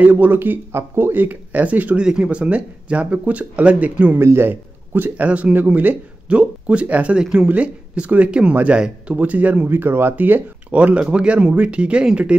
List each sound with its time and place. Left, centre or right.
0.0 s speech: right
4.2 s a man's voice: right
4.5 s speech: right
6.2 s speech: centre